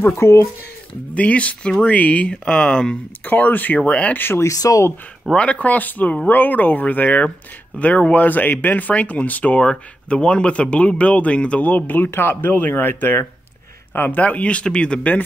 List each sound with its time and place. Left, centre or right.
0.0 s speech: left
1.1 s speech: left
2.2 s speech: centre
3.3 s speech: left
4.4 s speech: left
5.3 s speech: left
9.6 s speech: centre; by 12.1 s left
12.1 s speech: left
14.2 s speech: left